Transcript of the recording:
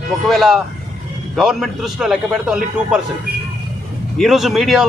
ఒకవేళ గవర్నమెంట్ దృష్టిలో లెక్క పెడితే ఓన్లీ 2%. ఈరోజు మీడియా.